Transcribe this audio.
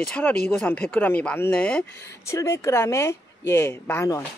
차라리 이거 사면 100g이 많네. 700g에 예, 10,000원.